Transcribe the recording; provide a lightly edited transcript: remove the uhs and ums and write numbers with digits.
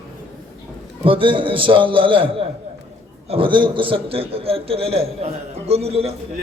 അപ്പൊ ഇത് ഇൻഷാ അല്ലാ അല്ലേ? അപ്പൊ ഇത് സെറ്റ് കറക്റ്റ് അല്ലേ? ഒന്നുമില്ലല്ലോ.